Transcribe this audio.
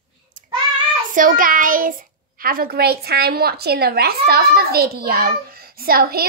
Bye. So guys, have a great time watching the rest of the video. So who